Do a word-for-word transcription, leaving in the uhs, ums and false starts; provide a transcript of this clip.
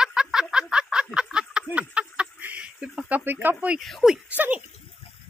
Pakapoy-kapoy. Uy, sani?